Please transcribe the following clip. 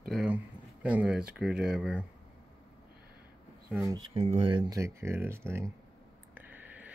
So, found the right screwdriver. So I'm just gonna go ahead and take care of this thing.